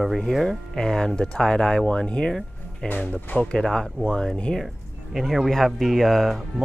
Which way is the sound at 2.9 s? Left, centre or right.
Left.